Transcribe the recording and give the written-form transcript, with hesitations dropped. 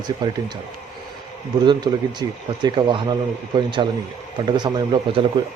పర్యటించారు. బురదను తొలగించి ప్రత్యేక వాహనాలను ఉపయోగించాలని, పండుగ సమయంలో ప్రజలకు.